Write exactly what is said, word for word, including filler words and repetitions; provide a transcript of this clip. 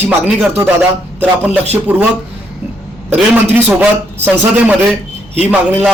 मागणी करतो दादा. तर आपण लक्षपूर्वक रेलमंत्री सोबत संसदेमध्ये ही मागणीला.